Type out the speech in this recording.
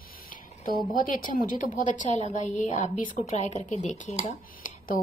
तो बहुत ही अच्छा, मुझे तो बहुत अच्छा लगा ये, आप भी इसको ट्राई करके देखिएगा। तो।